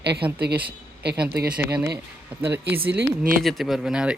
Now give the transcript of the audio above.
এখান থেকে সেখানে আপনারা ইজিলি নিয়ে যেতে পারবেন। আর